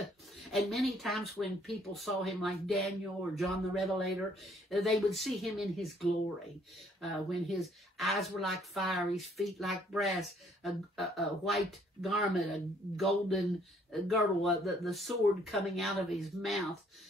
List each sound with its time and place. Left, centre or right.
0.0 s speech: centre